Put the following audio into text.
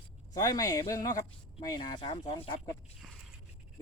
ซอยไม้เบิ้งเนาะครับไม้หนา32ตับครับ